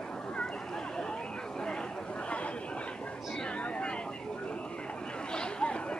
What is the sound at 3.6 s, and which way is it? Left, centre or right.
Vehicle, left.